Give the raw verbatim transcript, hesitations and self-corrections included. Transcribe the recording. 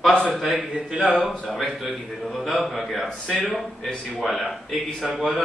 Paso esta x de este lado, o sea, resto x de los dos lados, me va a quedar cero es igual a x al cuadrado.